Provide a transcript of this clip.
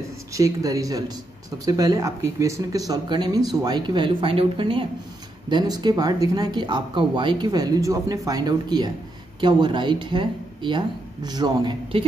Check the results. सबसे पहले आपके इक्वेशन के सॉल्व करने मीन्स y की value find out करनी है, then उसके बाद देखना है कि आपका y की वैल्यू जो आपने फाइंड आउट किया है क्या वो राइट है या रॉन्ग है, ठीक है।